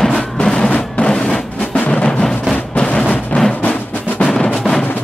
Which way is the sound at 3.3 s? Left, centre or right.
Left.